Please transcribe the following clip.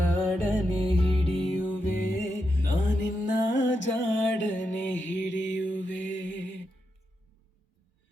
ಜಾಡನೆ ಹಿಡಿಯುವೆ, ನಾನಿನ್ನ ಜಾಡನೆ ಹಿಡಿಯುವೆ.